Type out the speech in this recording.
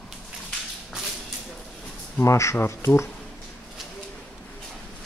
Маша, Артур.